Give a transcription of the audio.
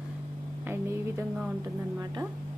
And ఈ విధంగా ఉంటుందన్నమాట.